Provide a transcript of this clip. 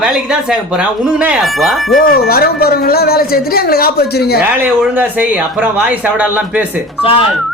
வேலைக்கு தான் சேர்க்க போறேன், உனக்குனா அப்போ? ஓ, வரவங்க போறவங்க எல்லாம் வேலை சேர்த்துட்டு எங்களுக்கு ஆப்பு வச்சிருங்க. வேலையை ஒழுங்கா செய், அப்புறம் வாய் சவடாலாம் பேசு. சார்.